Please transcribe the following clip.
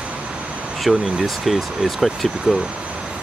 Shown in this case is quite typical.